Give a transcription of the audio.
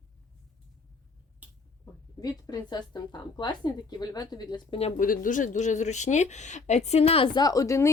Від Принцес Там. Класні такі вельветові для спання будуть дуже-дуже зручні. Ціна за одиницю.